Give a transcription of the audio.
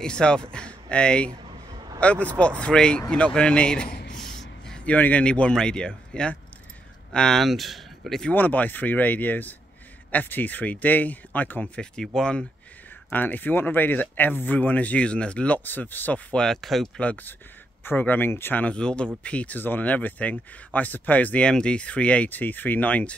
Yourself a OpenSpot 3, you're not going to need, you're only going to need one radio, yeah? But if you want to buy three radios, FT3D, Icom 51, and if you want a radio that everyone is using, there's lots of software, code plugs, programming channels with all the repeaters on and everything, I suppose the MD380, 390